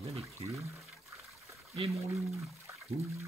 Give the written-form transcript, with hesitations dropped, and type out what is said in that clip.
La lecture. Et mon loup.